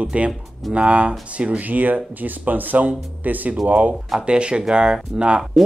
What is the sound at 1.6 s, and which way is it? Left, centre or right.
Speech, right.